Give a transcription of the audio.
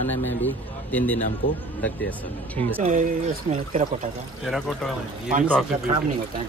बनाने में भी 3 दिन हमको लगते हैं सर। इसमें टेराकोटा का। टेराकोटा में ये भी काफी खराब नहीं होता है।